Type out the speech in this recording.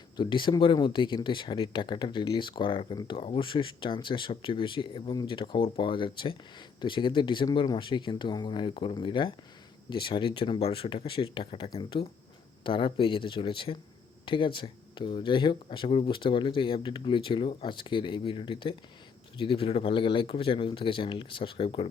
তো ডিসেম্বরের মধ্যেই কিন্তু এই শাড়ির টাকাটা রিলিজ করার কিন্তু অবশ্যই চান্সেস সবচেয়ে বেশি এবং যেটা খবর পাওয়া যাচ্ছে, তো সেক্ষেত্রে ডিসেম্বর মাসেই কিন্তু অঙ্গনওয়াড়ি কর্মীরা যে শাড়ির জন্য 1200 টাকা, সেই টাকাটা কিন্তু তারা পেয়ে যেতে চলেছে, ঠিক আছে। তো যাই হোক, আশা করি বুঝতে পারলে। তো এই আপডেটগুলো ছিল আজকের এই ভিডিওটিতে। তো যদি ভিডিওটা ভালো লাগে লাইক করবে, চ্যানেল থেকে চ্যানেলকে সাবস্ক্রাইব করবে।